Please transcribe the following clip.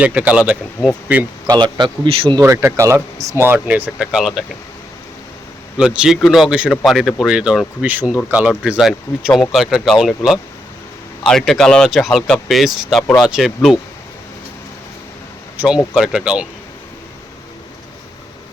একটা কালার দেখেন, move pink কালারটা খুবই সুন্দর একটা কালার, স্মার্টনেস একটা কালার দেখেন। এগুলো যে কোনো অকেশনে পাড়িতে পরে যেতে পারেন, খুবই সুন্দর কালার ডিজাইন, খুবই চমৎকার একটা গাউন এগুলো। আরেকটা কালার আছে হালকা পেস্ট, তারপর আছে ব্লু, চমৎকার একটা গাউন।